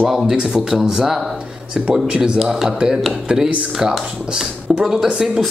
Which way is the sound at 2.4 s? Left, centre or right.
Centre.